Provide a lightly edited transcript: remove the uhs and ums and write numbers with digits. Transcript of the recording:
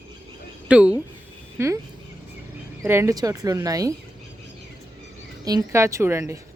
2, రెండు చోట్లు ఉన్నాయి. ఇంకా చూడండి.